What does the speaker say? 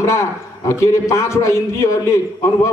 हाम्रा के अरे पाँचवटा इन्द्रियहरूले अनुभव।